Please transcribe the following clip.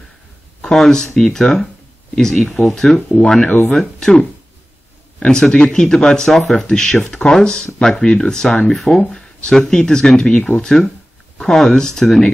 Cos theta is equal to 1 over 2. And so to get theta by itself, we have to shift cos, like we did with sine before. So theta is going to be equal to cos to the